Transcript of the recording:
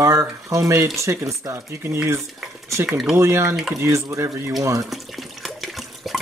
Our homemade chicken stock. You can use chicken bouillon, you could use whatever you want.